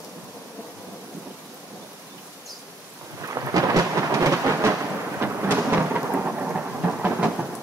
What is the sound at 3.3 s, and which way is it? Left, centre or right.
Thunder, right.